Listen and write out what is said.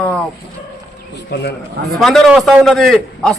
స్పందన వస్తా ఉన్నది. ఆ.